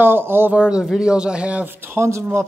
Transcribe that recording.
All of our other videos, I have tons of them up.